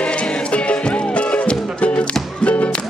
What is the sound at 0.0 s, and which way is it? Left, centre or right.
Music, left.